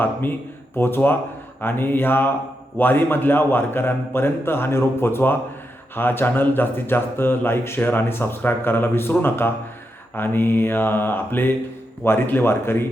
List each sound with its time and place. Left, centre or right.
0.0 s mantra: left
0.8 s speech: left
1.6 s mantra: left
2.7 s speech: left